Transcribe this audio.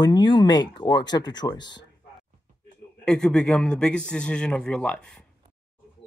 When you make or accept a choice, it could become the biggest decision of your life.